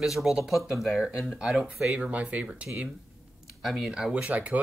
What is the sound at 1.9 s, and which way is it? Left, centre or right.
Speech, right.